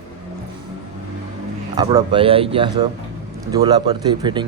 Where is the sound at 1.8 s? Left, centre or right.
Centre.